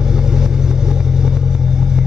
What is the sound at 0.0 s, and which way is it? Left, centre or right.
Vehicle, centre.